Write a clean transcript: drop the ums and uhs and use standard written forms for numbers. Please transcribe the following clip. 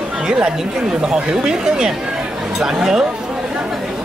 Nghĩa là những cái người mà họ hiểu biết đó nha, là anh nhớ.